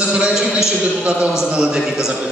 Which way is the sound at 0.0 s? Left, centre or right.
Right.